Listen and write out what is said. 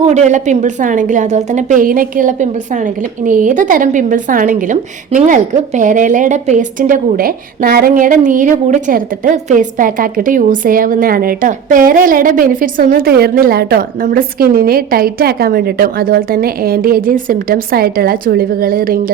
കൂടിയുള്ള പിമ്പിൾസ് ആണെങ്കിലും അതുപോലെ തന്നെ പെയിനൊക്കെയുള്ള പിമ്പിൾസ് ആണെങ്കിലും ഇനി ഏത് തരം പിമ്പിൾസ് ആണെങ്കിലും നിങ്ങൾക്ക് പേരയിലയുടെ പേസ്റ്റിന്റെ കൂടെ നാരങ്ങയുടെ നീര് കൂടി ചേർത്തിട്ട് ഫേസ് പാക്ക് ആക്കിയിട്ട് യൂസ് ചെയ്യാവുന്നതാണ് കേട്ടോ. പേരയിലയുടെ ബെനിഫിറ്റ്സ് ഒന്നും തീർന്നില്ല കേട്ടോ. നമ്മുടെ സ്കിന്നിനെ ടൈറ്റ് ആക്കാൻ വേണ്ടിയിട്ടും അതുപോലെ തന്നെ anti ageing symptoms ആയിട്ടുള്ള ചുളിവുകൾ, റിങ്കിൾസ്.